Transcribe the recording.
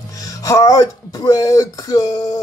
Heartbreaker.